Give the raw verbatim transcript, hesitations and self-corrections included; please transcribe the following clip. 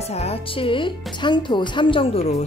사, 칠, 상토 삼 정도로.